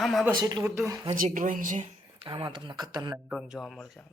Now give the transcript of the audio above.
આમાં બસ એટલું બધું. હજી એક ડ્રોઈંગ છે, આમાં તમને ખતરનાક ડ્રોઈંગ જોવા મળશે.